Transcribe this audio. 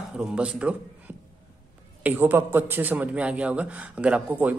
Rhombus draw. I hope आपको अच्छे समझ में आ गया होगा। अगर आपको कोई भी